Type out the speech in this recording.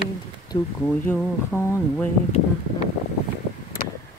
To go your own way.